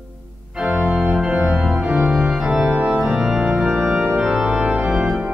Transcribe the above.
(no speech)